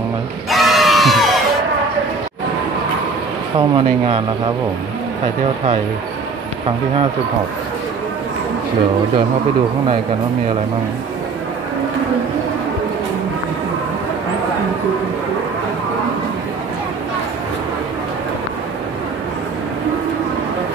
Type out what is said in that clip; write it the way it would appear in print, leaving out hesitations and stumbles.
ไหม เข้ามาในงานแล้วครับผมไทยเที่ยวไทย ครั้งที่56เดี๋ยวเดินเข้าไปดูข้างในกันว่ามีอะไรบ้าง